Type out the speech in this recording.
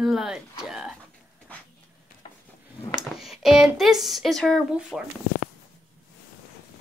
Blood. And this is her wolf form.